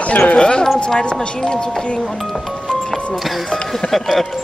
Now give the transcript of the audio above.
Wir versuchen noch ein zweites Maschinchen zu kriegen und kriegst du noch eins.